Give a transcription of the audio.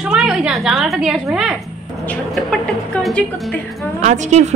সময় ওই জানালাটা দিয়ে আসবে। হ্যাঁ, ঝটপট কাজ করতে হবে। আজকের।